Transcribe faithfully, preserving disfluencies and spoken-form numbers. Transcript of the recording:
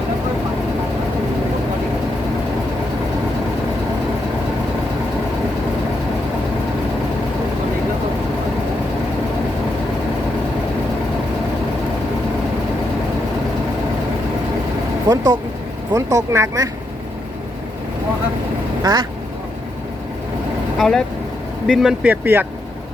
แล้วก็ปั่นปั่นแล้วก็ ฝนตก ฝนตกหนักไหม พอครับ ฮะ เอาแล้ว ดินมันเปียกๆ